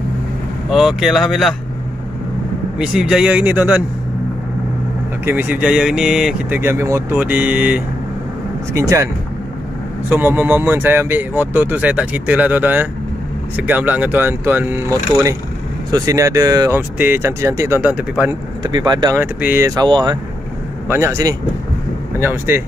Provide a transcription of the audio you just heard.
Okey, alhamdulillah. Misi berjaya ini tuan-tuan. Okey, misi berjaya ini kita pergi ambil motor di Sekinchan. So momen-momen saya ambil motor tu saya tak cerita lah tuan-tuan eh. Segan pula dengan tuan-tuan motor ni. So sini ada homestay cantik-cantik tuan-tuan, tepi padang eh, tepi sawah eh. Banyak sini. Banyak homestay.